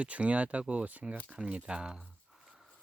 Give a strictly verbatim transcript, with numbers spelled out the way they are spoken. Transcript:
중요하다고 생각합니다.